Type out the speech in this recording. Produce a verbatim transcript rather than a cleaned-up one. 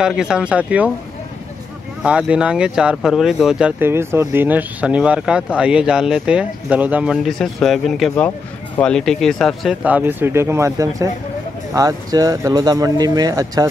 नमस्कार किसान साथियों, आज दिनांक है चार फरवरी दो हज़ार तेईस और दिन है शनिवार का। तो आइए जान लेते हैं दलोदा मंडी से सोयाबीन के भाव क्वालिटी के हिसाब से। तो आप इस वीडियो के माध्यम से आज दलोदा मंडी में अच्छा।